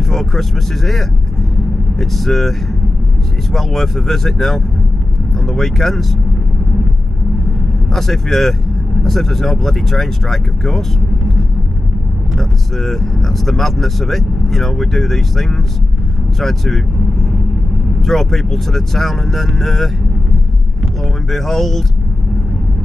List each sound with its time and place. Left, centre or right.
0.0 s speech: centre
3.5 s speech: centre
7.9 s speech: centre
21.3 s speech: centre